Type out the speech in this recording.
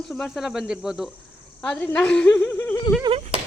ಸುಮಾರು ಸಲ ಬಂದಿರ್ಬೋದು, ಆದರೆ ನಾನು.